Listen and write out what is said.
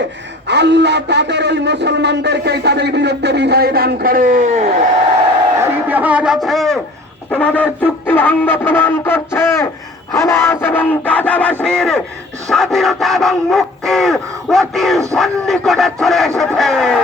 আল্লাহ তাদের ওই মুসলমানদেরকে তাদের বিরুদ্ধে বিজয় দান করে। এর ইতিহাস আছে, তোমাদের চুক্তি ভঙ্গ প্রমাণ করছে। হামাস এবং গাজাবাসীর স্বাধীনতা এবং মুক্তি অতি সন্নিকটে চলে এসেছে।